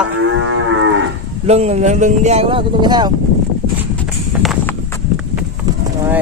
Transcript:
Lưng dai của nó tôi thấy không? Rồi.